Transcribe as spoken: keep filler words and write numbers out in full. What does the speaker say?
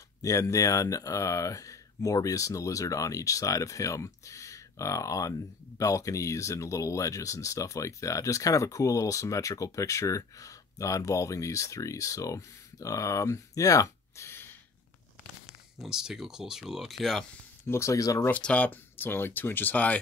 And then uh, Morbius and the Lizard on each side of him, uh, on balconies and little ledges and stuff like that. Just kind of a cool little symmetrical picture uh, involving these three. So, um, yeah. Let's take a closer look. Yeah, looks like he's on a rooftop. It's only like two inches high.